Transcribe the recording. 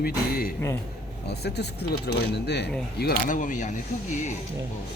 5mm 네. Set screw가 들어가 있는데 이걸 안 하고 하면 이 안에 흙이 네.